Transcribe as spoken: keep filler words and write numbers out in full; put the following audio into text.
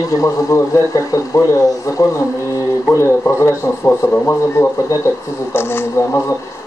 Деньги можно было взять как-то более законным и более прозрачным способом. Можно было поднять акцизы, там, я не знаю, можно.